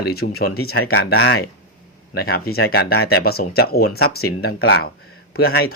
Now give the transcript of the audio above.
หรือชุมชนที่ใช้การได้ นะครับที่ใช้การได้แต่ประสงค์จะโอนทรัพย์สินดังกล่าว เพื่อให้